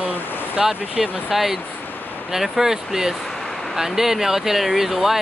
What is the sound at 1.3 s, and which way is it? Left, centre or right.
Speech, centre.